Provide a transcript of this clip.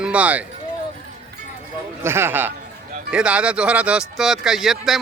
Bye. हे दादा जोरात हसतात का येत नाही.